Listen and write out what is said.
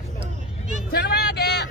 Turn around, Gab.